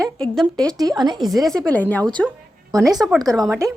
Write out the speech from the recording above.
એકદમ ટેસ્ટી અને easy recipe લઈને આવું છું. મને સપોર્ટ કરવા માટે.